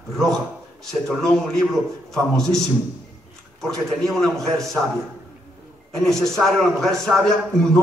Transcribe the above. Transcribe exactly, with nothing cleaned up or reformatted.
Roja. Se tornó un libro famosísimo porque tenía una mujer sabia. Es necesario una mujer sabia, un